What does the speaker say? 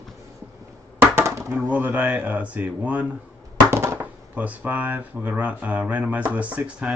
I'm going to roll the die. Let's see, 1 plus 5. We're going to randomize the list 6 times.